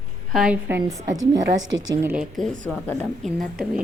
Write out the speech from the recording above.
Hi friends, Ajmera സ്റ്റിച്ചിങ്ങിലേക്ക് സ്വാഗതം. ഇന്നത്തെ